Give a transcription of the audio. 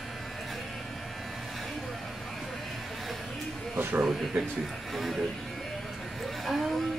How short was your pixie when you did?